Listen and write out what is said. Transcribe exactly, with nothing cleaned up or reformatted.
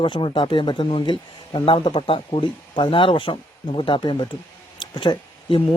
വർഷം കൊണ്ട് ടാപ്പ് ചെയ്യാൻ പറ്റുന്നുവെങ്കിൽ രണ്ടാമത്തെ പട്ട കൂടി പതിനാറ് വർഷം നമുക്ക് ടാപ്പ് ചെയ്യാൻ പറ്റും. പക്ഷേ ഈ മൂന്ന്.